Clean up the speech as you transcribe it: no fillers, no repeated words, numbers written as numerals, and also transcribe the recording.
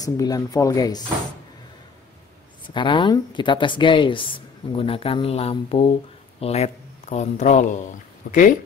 9 volt guys. Sekarang kita tes guys menggunakan lampu LED kontrol. Oke.